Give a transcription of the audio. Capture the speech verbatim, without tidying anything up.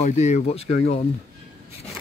Idea of what's going on.